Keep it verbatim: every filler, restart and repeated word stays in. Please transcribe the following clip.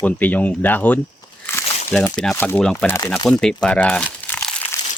Kunti yung dahon. Talagang pinapagulang pa natin na kunti para.